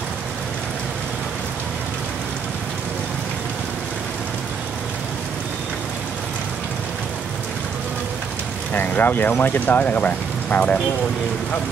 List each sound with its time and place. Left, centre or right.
8.7 s speech: left